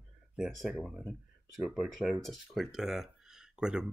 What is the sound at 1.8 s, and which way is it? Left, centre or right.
Speech, centre.